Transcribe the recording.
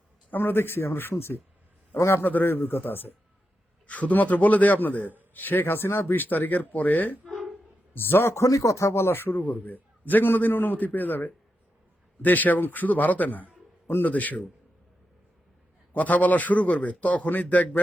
আমরা দেখছি, আমরা শুনছি এবং আপনাদের ওই অভিজ্ঞতা আছে। শুধুমাত্র বলে দেয় আপনাদের, শেখ হাসিনা 20 তারিখের পরে যখনই কথা বলা শুরু করবে, যে কোনো দিন অনুমতি পেয়ে যাবে দেশে, এবং শুধু ভারতে না, অন্য দেশেও কথা বলা শুরু করবে, তখনই দেখবেন।